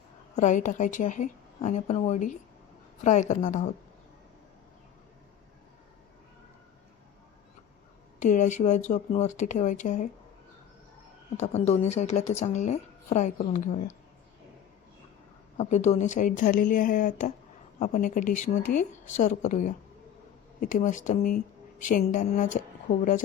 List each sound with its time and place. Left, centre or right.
0.3 s a woman's voice: left
8.2 s a woman's voice: left
11.3 s a woman's voice: left
15.5 s speech: left